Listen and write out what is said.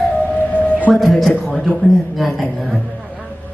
ว่าเธอจะขอยกเลิกงานแต่งงาน